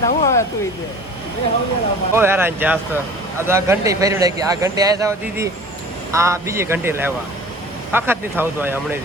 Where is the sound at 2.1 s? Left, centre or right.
Centre.